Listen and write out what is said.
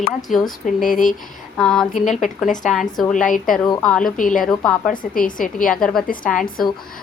ఇలా జ్యూస్ పిండేది, గిన్నెలు పెట్టుకునే స్టాండ్స్, లైటరు, ఆలు పీలరు, పాపడ్స్ తీసేటివి, అగరబత్తి స్టాండ్స్.